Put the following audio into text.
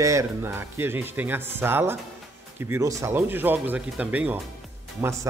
Aqui a gente tem a sala, que virou salão de jogos aqui também, ó. Uma